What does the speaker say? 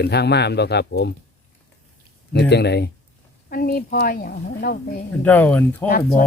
นทางมาแม่นบ่ครับผม นึกจังได มันมีพออย่างเราไป เจ้าอันโทรบอก